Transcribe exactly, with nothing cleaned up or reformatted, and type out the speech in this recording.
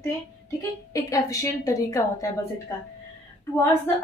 हैं, ठीक है, एक एफिशिएंट तरीका होता है बजट का। Towards the.